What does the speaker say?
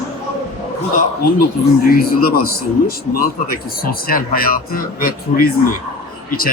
Bu da 19. Yüzyılda basılmış Malta'daki sosyal hayatı ve turizmi.